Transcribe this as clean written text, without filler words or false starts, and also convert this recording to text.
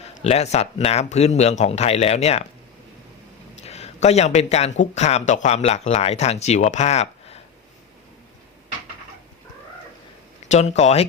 และสัตว์น้ำพื้นเมืองของไทยแล้วเนี่ย ก็ยังเป็นการคุกคามต่อความหลากหลายทางชีวภาพ จนก่อให้